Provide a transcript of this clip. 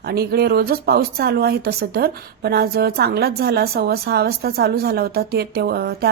आणि इकडे रोजच पाऊस चालू आहे तसं तर, पण आज चांगलाच झाला. 6:15 वाजता चालू झाला होता. ते.